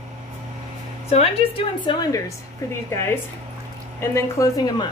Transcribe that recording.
So I'm just doing cylinders for these guys and then closing them up.